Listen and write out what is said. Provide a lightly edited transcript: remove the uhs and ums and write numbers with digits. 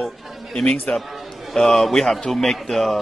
It means that we have to make the